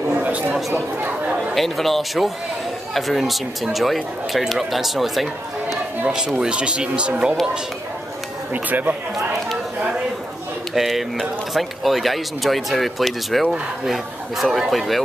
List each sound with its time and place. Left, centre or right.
0.1 s chatter: right
0.6 s speech: centre
6.0 s speech: centre
8.6 s speech: right
10.7 s speech: centre